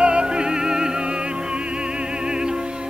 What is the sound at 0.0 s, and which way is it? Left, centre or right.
Music, right.